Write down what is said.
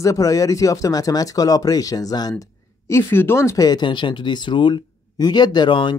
The priority of the mathematical operations, and if you don't pay attention to this rule, you get the wrong